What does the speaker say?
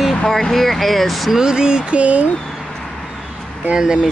We are here at Smoothie King. And let me